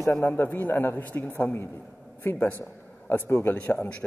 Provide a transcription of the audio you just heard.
Miteinander wie in einer richtigen Familie. Viel besser als bürgerliche Anständigkeit.